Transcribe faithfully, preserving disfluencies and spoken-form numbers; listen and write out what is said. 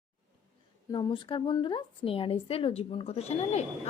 নমস্কার বন্ধুরা, স্নেহার এসেল ও জীবন কথা চ্যানেলে।